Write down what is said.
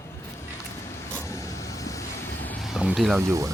ตรงที่เราอยู่